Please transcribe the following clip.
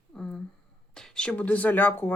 Ще буде залякувати.